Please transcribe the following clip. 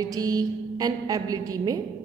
And ability में।